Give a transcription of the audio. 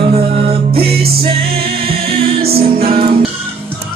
The pieces and I'm.